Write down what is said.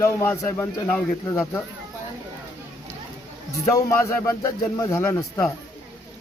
जिजाऊ मासाहेबांचं नाव घेतलं जातं. जिजाऊ मासाहेबांचा जन्म झाला नसता.